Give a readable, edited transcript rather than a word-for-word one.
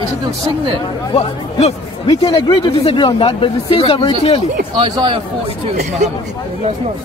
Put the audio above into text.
He said they'll sing there. What? Look, we can agree to disagree on that, but it says that very clearly. Isaiah 42 is Muhammad. No, it's not.